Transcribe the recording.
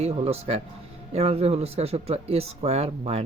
Whole square. A minus B whole square সূত্র এ square minus.